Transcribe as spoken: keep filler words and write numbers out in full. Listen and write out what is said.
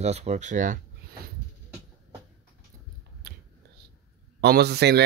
Does work, so yeah. Almost the same.